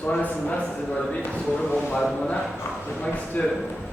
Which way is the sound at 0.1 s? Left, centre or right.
Left.